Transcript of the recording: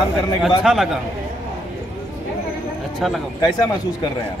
करने के बाद अच्छा लगा, अच्छा लगा। कैसा महसूस कर रहे हैं आप?